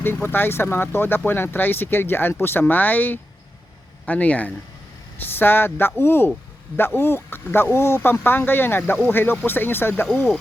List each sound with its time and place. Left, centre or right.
0.0 s speech: left
10.1 s speech: centre